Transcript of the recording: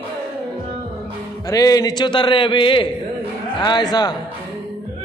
अरे नीचे उतर रहे अभी. हाँ, ऐसा.